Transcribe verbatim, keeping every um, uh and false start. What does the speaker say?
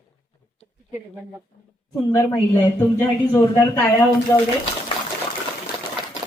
सुंदर महिला आहे, तुमच्यासाठी जोरदार टाळ्या होऊन जाऊ दे.